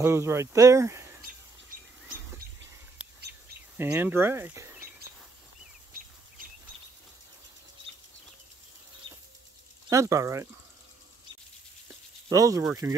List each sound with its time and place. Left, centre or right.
0.0 s speech: centre
3.7 s speech: centre
9.0 s a sound: centre
9.8 s speech: centre
12.3 s speech: centre